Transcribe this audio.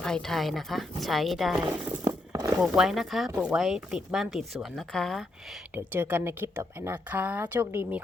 ไพรไทยนะคะ ใช้ได้ ปลูกไว้นะคะปลูกไว้ติดบ้านติดสวนนะคะ เดี๋ยวเจอกันในคลิปต่อไปนะคะ โชคดีมี